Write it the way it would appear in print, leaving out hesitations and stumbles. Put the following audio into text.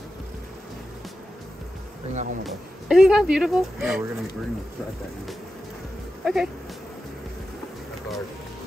Bring that home with us. Isn't that beautiful? Yeah, we're gonna try that. Okay. That's ours.